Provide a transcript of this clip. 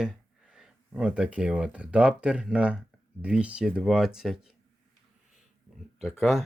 Отакий от адаптер на 220. Така.